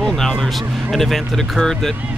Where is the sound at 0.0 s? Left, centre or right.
Centre.